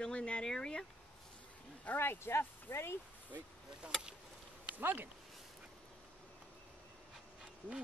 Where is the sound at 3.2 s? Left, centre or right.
Right.